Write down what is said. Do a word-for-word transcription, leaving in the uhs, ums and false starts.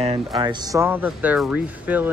And I saw that they're refilling.